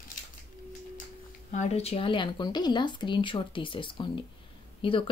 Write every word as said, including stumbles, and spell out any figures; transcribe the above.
Order చేయాలి అనుకుంటే ఇలా స్క్రీన్ షాట్ తీసేసుకోండి. ఇది ఒక.